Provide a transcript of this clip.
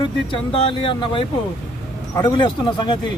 అభివృద్ధి చెందాలి అన్న వైపు అడుగులేస్తున్న సంగతి.